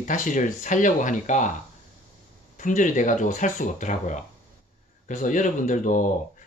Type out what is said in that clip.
다시를 살려고 하니까 품절이 돼가지고 살 수가 없더라고요. 그래서 여러분들도